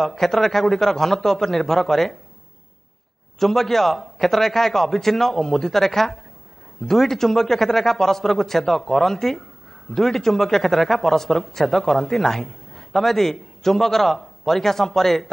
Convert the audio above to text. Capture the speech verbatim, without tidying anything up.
କ୍ଷେତ୍ରରେଖା ଗୁଡ଼ିକର ଘନତ୍ୱ ଉପରେ ନିର୍ଭର କରେ। ଚୁମ୍ବକୀୟ କ୍ଷେତ୍ରରେଖା ଏକ ଅବିଚ୍ଛିନ୍ନ ଓ ମୁଦିତ ରେଖା। ଦୁଇଟି ଚୁମ୍ବକୀୟ କ୍ଷେତ୍ରରେଖା ପରସ୍ପରକୁ ଛେଦ କରନ୍ତି, ଦୁଇଟି ଚୁମ୍ବକୀୟ କ୍ଷେତ୍ରରେଖା ପରସ୍ପରକୁ ଛେଦ କରନ୍ତି ନାହିଁ। ତମେ ଯଦି ଚୁମ୍ବକର ପରୀକ୍ଷା ପରେ।